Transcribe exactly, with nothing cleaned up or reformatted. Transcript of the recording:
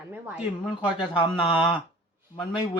ไม่ไหว จิ้มมันคอยจะทำนา มันไม่